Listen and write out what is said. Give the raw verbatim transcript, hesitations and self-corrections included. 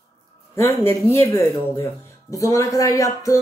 Ha? Ne, niye böyle oluyor? Bu zamana kadar yaptığım